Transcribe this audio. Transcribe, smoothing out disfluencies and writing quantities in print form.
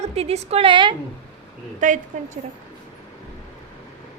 ತಿದಿಸ್ಕೊಳೆ. ಎತ್ಕೊಂಚಿರ.